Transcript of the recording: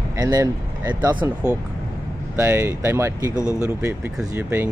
And then it doesn't hook. They might giggle a little bit because you're being